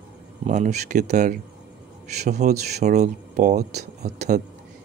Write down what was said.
মানুষকে তার সহজ সরল পথ অর্থাৎ।